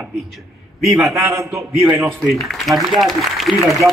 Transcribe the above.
A vincere. Viva Taranto, viva i nostri candidati, viva Gian.